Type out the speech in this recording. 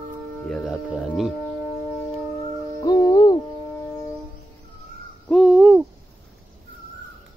यह रात रानी। कू कू।